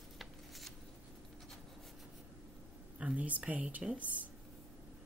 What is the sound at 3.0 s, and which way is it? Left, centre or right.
Speech, right.